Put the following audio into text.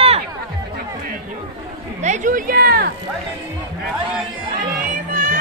Dai Giulia!